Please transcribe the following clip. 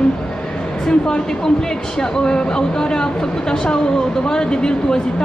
Sunt foarte complex și autoarea a făcut așa o dovadă de virtuozitate.